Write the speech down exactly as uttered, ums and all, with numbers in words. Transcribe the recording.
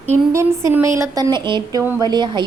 Indian സിനിമയിലെ തന്നെ ഏറ്റവും വലിയ.